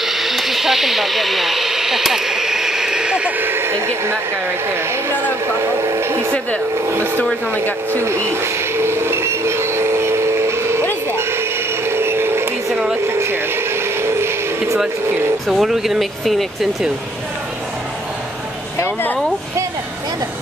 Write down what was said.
He was just talking about getting that. And getting that guy right there. I didn't know that was possible. He said that the store's only got two each. What is that? He's an electric chair. Gets electrocuted. So what are we going to make Phoenix into? Panda. Elmo? Panda. Panda.